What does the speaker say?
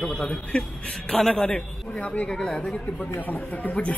बता दे। खाना खाने। मुझे यहाँ पे ये कह के लाया था कि तिब्बत जैसा लगता है, तिब्बत।